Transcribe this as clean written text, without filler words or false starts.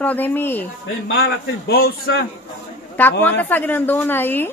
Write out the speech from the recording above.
Claudemir? Tem mala, tem bolsa. Tá quanto essa grandona aí?